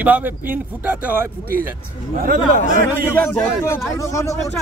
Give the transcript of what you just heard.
কিভাবে পিন ফুটাতে হয় ফুটিয়ে যাচ্ছে।